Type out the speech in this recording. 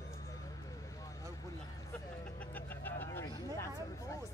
That's what reflects.